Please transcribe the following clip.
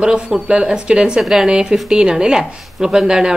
Of students എത്രയാണ്? 15 ആണ് അല്ലേ? അപ്പോൾ എന്താണ്?